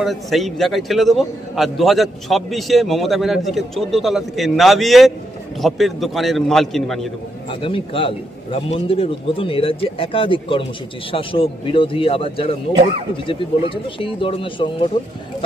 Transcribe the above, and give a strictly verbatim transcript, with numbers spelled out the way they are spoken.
সেই জায়গায় ঠেলে দেবো। আর দু হাজার ছাব্বিশে মমতা ব্যানার্জিকে চোদ্দো তলা থেকে নামিয়ে ঢপের দোকানের মালকিন বানিয়ে দেবো। আগামীকাল রাম মন্দিরের উদ্বোধন, এ রাজ্যে একাধিক কর্মসূচি, শাসক বিরোধী, আবার যারা no vote two BJP বলেছিল সেই ধরনের সংগঠন।